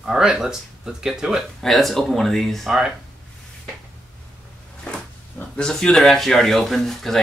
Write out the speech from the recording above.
All right, let's get to it. All right, let's open one of these. All right. There's a few that are actually already opened because I